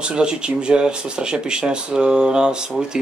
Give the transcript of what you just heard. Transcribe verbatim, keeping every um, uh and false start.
Musím začít tím, že jsem strašně pyšný na svůj tým.